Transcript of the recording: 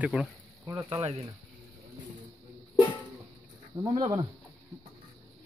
त्यो कुँडो। कुँडो चलाइदिनु। मम्मीलाई भन।